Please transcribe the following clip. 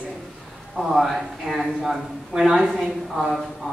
And when I think of